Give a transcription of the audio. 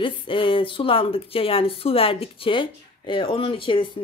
Sulandıkça, yani su verdikçe onun içerisinde.